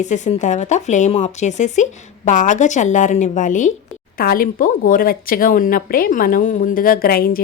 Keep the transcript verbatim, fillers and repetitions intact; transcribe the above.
వేసేసిన తర్వాత flame of చేసేసి బాగా చల్లారనివ్వాలి. తాలింపు గోరువెచ్చగా ఉన్నప్పుడే మనం ముందుగా గ్రైండ్.